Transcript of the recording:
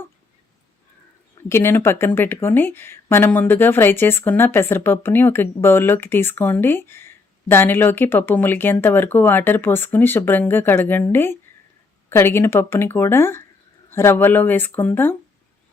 గిన్నెను పక్కన పెట్టుకుని మనం ముందుగా ఫ్రై చేసుకున్న పెసరపప్పుని ఒక బౌల్లోకి తీసుకోండి. దానిలోకి పప్పు ములిగేంత వరకు వాటర్ పోసుకుని శుభ్రంగా కడగండి. కడిగిన పప్పుని కూడా రవ్వలో వేసుకుందాం.